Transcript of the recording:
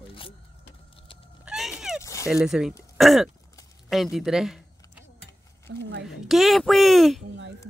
El S20. 23. Es un iPhone. ¿Qué, pues? Un iPhone.